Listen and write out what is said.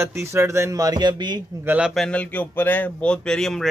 तीसरा डिजाइन मारिया भी गला पैनल के ऊपर है, बहुत प्यारी।